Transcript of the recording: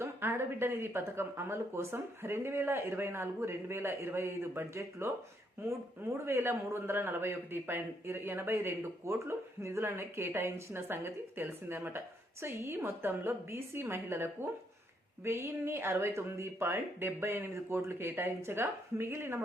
ఆడబిడ్డ నిధి పథకం అమలు కోసం 2024-2025 బడ్జెట్లో 3,341.82 కోట్లు నిధులను కేటాయించిన సంగతి తెలిసిందనమాట. సో ఈ మొత్తంలో బీసీ మహిళలకు 1069.78 కోట్లు కేటాయించగా మిగిలిన